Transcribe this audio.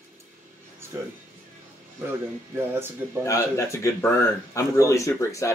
It's good. Really good. Yeah, that's a good burn. That's a good burn. I'm really super excited.